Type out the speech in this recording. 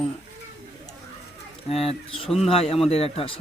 সন্ধ্যায় আমাদের একটা।